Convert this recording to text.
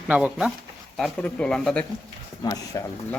না বকনা। তারপর একটু ওলানটা দেখেন, মাশাআল্লাহ।